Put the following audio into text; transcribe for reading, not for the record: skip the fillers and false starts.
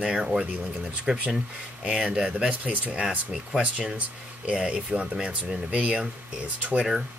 There, or the link in the description. And the best place to ask me questions, if you want them answered in a video, is Twitter.